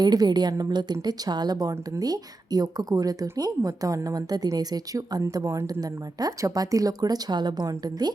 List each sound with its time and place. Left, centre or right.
0.0 s a woman's voice: right